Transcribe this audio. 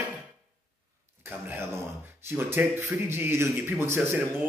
Come the hell on. She gonna take 50 G's, gonna get people sending more.